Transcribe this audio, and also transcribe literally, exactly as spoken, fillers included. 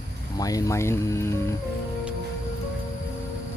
Main-main.